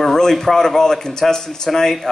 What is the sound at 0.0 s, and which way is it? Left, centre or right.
A man's voice, centre.